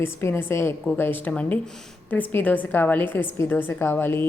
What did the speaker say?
క్రిస్పీనెస్సే ఎక్కువగా ఇష్టం అండి. క్రిస్పీ దోశ కావాలి, క్రిస్పీ దోశ కావాలి.